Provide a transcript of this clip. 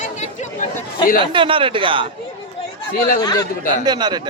சீலா. நண்டு என்ன ரேட்டுக்கா? சீலா கொஞ்சம் எடுத்துக்கிட்டா. நண்டு என்ன ரேட்டு?